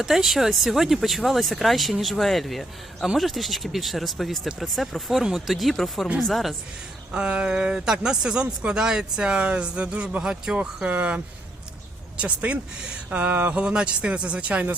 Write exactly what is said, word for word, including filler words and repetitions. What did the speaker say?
Те, що сьогодні почувалося краще, ніж в Ельві. А можеш трішечки більше розповісти про це, про форму тоді, про форму зараз? Е, Так, наш сезон складається з дуже багатьох е, частин. Е, Головна частина — це, звичайно,